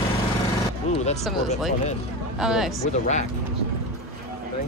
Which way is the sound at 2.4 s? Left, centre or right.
Centre.